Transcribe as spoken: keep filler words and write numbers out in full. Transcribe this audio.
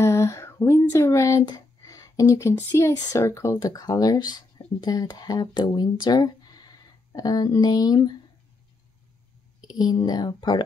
Uh, Winsor red, and you can see I circled the colors that have the Winsor uh, name in uh, part.